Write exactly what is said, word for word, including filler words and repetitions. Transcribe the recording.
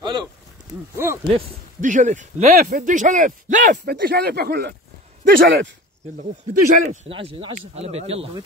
الو. لف. بديش الف. لف. بديش الف. لف. بديش الف، بقول لك بديش الف. يلا روح. بديش الف. نعجل نعجل على البيت يلا.